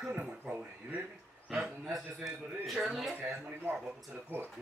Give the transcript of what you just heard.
Couldn't have went pro in. You hear me? And that's just is what it is. Cheerleader? Cash Money Mark, welcome to the court.